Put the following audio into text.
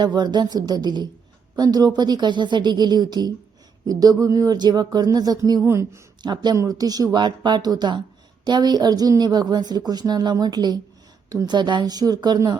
वरदान सुद्धा दिले. पण द्रौपदी कशासाठी गेली होती? युद्धभूमीवर जेव्हा कर्ण जखमी होऊन आपल्या मृत्यूची वाट पाहत होता, त्यावेळी अर्जुनने भगवान श्रीकृष्णाला म्हटले, तुमचा दानशूर कर्ण.